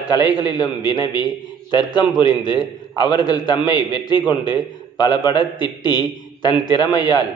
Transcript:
கலைகளிலும் வினவி தர்க்கம் புரிந்து அவர்கள் தம்மை வெற்றி கொண்டு பலபட திட்டி தன் திறமையால்.